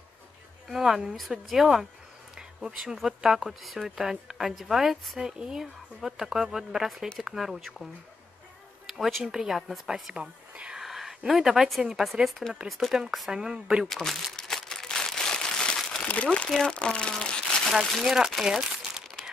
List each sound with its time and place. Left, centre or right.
0.7 s speech: centre
10.1 s speech: centre
10.8 s speech: centre
13.8 s speech: centre
14.3 s a sound: centre
16.0 s speech: centre
16.4 s speech: centre
17.8 s speech: centre
18.4 s crumpling: centre